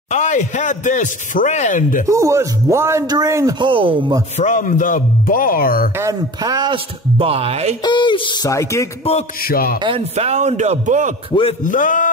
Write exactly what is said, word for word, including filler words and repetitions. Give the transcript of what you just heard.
I had this friend who was wandering home from the bar and passed by a psychic bookshop and found a book with love.